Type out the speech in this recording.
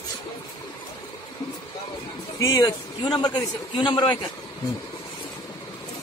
ती Q number कधी, Q number आहे का?